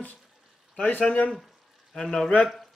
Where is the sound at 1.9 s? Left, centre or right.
Centre.